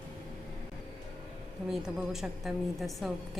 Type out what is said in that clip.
तुम्ही इथं बघू शकता, मी इथं सर्व.